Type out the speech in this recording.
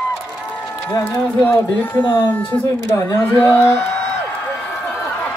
네, 안녕하세요. 밀크남 최소입니다. 안녕하세요.